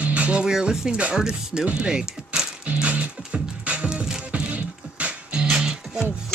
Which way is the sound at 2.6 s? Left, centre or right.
Right.